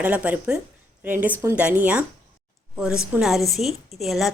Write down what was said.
கடலைப்பருப்பு, 2 ஸ்பூன் தனியா, 1 ஸ்பூன் அரிசி. இது எல்லா.